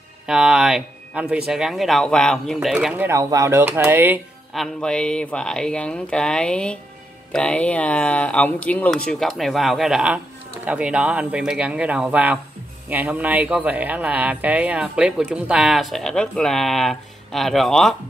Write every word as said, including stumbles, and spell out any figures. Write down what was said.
Rồi anh Phi sẽ gắn cái đầu vào, nhưng để gắn cái đầu vào được thì anh Phi phải gắn cái cái à, ống chiến luân siêu cấp này vào cái đã. Sau khi đó anh Phi mới gắn cái đầu vào. Ngày hôm nay có vẻ là cái clip của chúng ta sẽ rất là à, rõ.